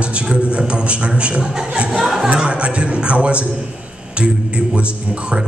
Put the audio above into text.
Did you go to that Bob Schneider show? No, I didn't. How was it? Dude, it was incredible.